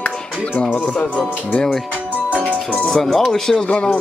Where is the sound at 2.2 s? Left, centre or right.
Right.